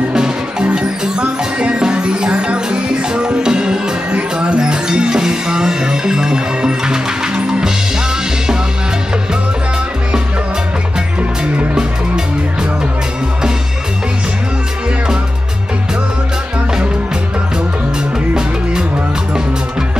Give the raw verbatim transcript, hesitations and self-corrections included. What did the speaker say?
Mommy and Daddy and we so good, we gonna let me sleep on the floor. Down they come and they blow down me door, me have to tear up me window. Me shoes tear up, me clothes on the show, me not don't know where me really want go.